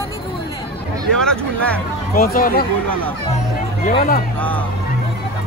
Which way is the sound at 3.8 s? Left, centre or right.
Left.